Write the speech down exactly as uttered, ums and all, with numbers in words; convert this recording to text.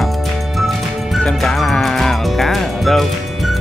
Xem cá là cá ở đâu.